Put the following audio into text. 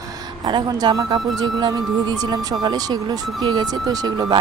আর এখন জামা কাপড় যেগুলো আমি ধুয়ে দিয়েছিলাম সকালে সেগুলো শুকিয়ে গেছে, তো সেগুলো।